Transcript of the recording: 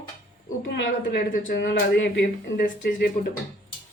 உப்பு மிளகாத்தூள் எடுத்து வச்சதுனால அதையும் இப்போ இந்த ஸ்டேஜ்லேயே போட்டுப்போம்.